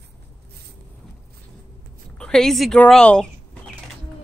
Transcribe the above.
Crazy girl.